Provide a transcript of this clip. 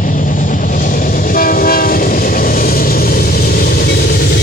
(no speech)